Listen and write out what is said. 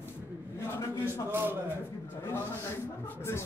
Brakuje szmatki.